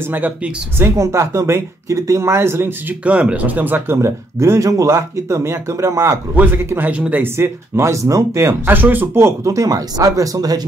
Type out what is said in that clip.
Megapixels. Sem contar também que ele tem mais lentes de câmeras. Nós temos a câmera grande angular e também a câmera macro, coisa que aqui no Redmi 10C nós não temos. Achou isso pouco? Então tem mais. A versão do Redmi